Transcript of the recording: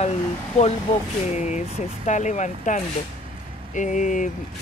Al polvo que se está levantando.